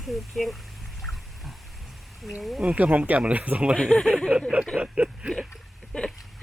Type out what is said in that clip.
คือเพียง คือหอมแก้มมันเลยสองคนนี้